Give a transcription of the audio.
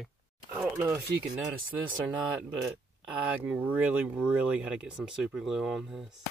I don't know if you can notice this or not, but I really, really got to get some super glue on this.